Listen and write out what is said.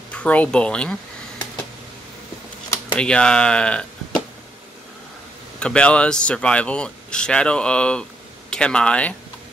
Pro Bowling. We got Cabela's Survival, Shadow of Kemai.